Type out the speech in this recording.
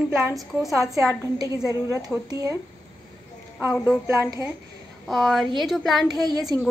Plants को 7 से 8 घंटे की ज़रूरत होती है। आउटडोर प्लांट है। और ये जो प्लांट है ये।